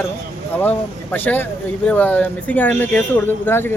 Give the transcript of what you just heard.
അപ്പോൾ പക്ഷേ ഇവർ മിസ്സിംഗ് ആയെന്ന് കേസ് കൊടുത്തു, ബുധനാഴ്ച.